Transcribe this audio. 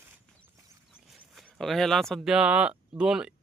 बघा, ह्याला सध्या दोन.